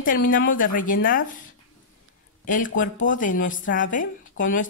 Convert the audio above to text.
Terminamos de rellenar el cuerpo de nuestra ave con nuestro.